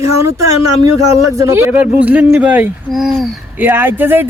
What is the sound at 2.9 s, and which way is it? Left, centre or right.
Speech, centre.